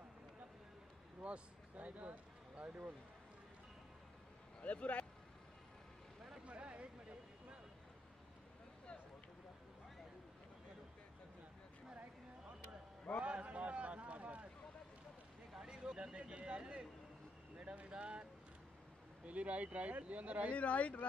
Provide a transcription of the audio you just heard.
बस राइट बोल, राइट बोल। अरे तू राइट। बस बस बस बस बस। इधर देखिए मैडम, इधर। Eli right, right, Eli on the right. Right.